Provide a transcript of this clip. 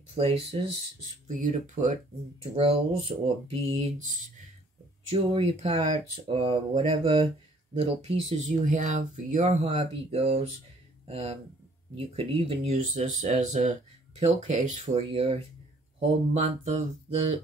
Places for you to put drills or beads, jewelry parts, or whatever little pieces you have for your hobby goes. You could even use this as a pill case for your whole month of the